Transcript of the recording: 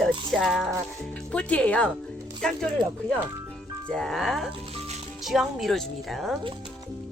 자, 포트에요. 상토를 넣고요. 자, 쭉 밀어줍니다.